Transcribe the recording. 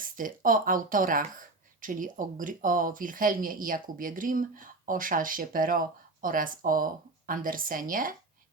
O autorach, czyli o Wilhelmie i Jakubie Grimm, o Charlesie Perrault oraz o Andersenie.